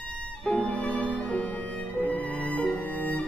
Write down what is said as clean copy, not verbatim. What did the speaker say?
(no speech)